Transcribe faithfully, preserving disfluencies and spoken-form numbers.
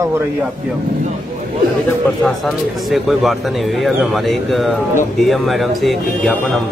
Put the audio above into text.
हो रही है आपकी अब? अभी तक प्रशासन से कोई वार्ता नहीं हुई। अभी हमारे एक D M madam से एक ज्ञापन हम।